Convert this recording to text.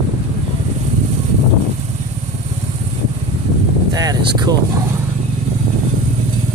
That is cool.